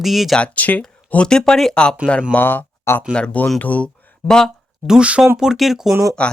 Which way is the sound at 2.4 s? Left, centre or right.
Left.